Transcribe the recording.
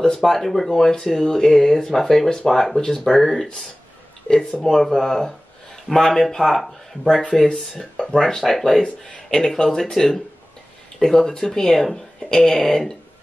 The spot that we're going to is my favorite spot, which is Byrd's. It's more of a mom and pop breakfast brunch type place, and they close at 2. They close at 2 p.m. And